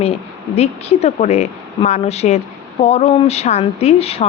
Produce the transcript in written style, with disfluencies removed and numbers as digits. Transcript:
দীক্ষিত করে মানুষের পরম শান্তির।